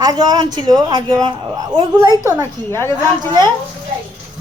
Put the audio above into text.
আগে আনছিল, আগে ওইগুলাই তো নাকি আগে আনছিলে।